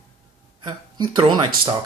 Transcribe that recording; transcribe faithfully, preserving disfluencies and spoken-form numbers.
É, entrou o Night Stalker.